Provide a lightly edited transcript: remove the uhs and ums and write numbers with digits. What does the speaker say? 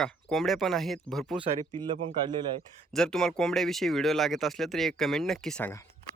कोंबड्या पण आहेत, भरपूर सारे पिल्लं पण काढलेले आहेत. जर तुम्हाला कोंबड्याविषयी व्हिडिओ लागत असले तर एक कमेंट नक्की सांगा.